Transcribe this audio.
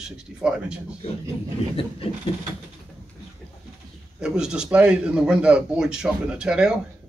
65 inches. It was displayed in the window of Boyd's shop in Otaru.